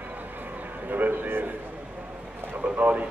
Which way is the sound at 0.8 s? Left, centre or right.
Right.